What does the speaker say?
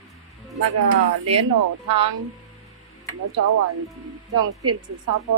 那个莲藕汤，我们昨晚用电子砂锅。